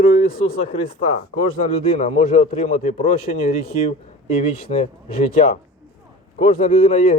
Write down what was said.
Вірою в Ісуса Христа кожна людина може отримати прощення гріхів і вічне життя. Кожна людина є